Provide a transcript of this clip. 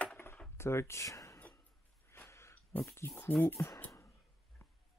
Tac. Un petit coup.